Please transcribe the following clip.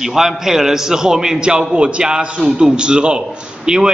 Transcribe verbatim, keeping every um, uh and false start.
喜欢配合的是后面教过加速度之后，因为。